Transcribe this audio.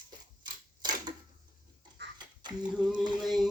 திருநிலை.